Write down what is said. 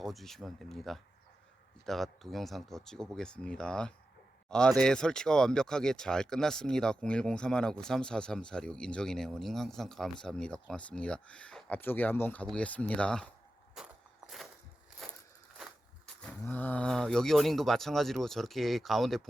적어주시면 됩니다. 이따가 동영상 더 찍어 보겠습니다. 아, 네, 설치가 완벽하게 잘 끝났습니다. 010-3193-4346 인정이네 어닝 항상 감사합니다. 고맙습니다. 앞쪽에 한번 가보겠습니다. 아, 여기 어닝도 마찬가지로 저렇게 가운데.